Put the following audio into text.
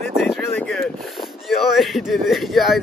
It tastes really good. You already did it. Yeah.